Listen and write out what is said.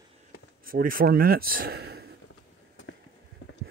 44 minutes.